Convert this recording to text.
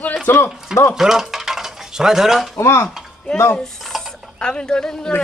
চলো দাও, চলো সবাই ধরো। ওমা দাও, আমি ধরে নিলাম।